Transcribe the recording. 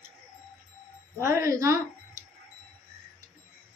இதுதான்.